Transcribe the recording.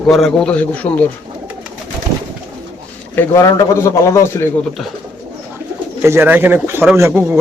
গড়া কবুতর আছে খুব সুন্দর। এই গড়ানোটা কত সব আলাদা ছিল এই কবুতরটা। এই যারা এখানে সরে বসে কুকু।